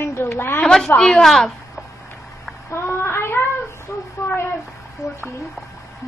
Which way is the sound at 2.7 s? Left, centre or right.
Left.